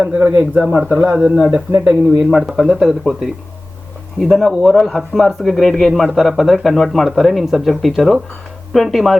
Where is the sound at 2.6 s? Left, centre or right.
Centre.